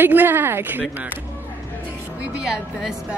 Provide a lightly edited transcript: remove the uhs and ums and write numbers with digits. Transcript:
Big Mac. Big Mac. We be at Best Buy.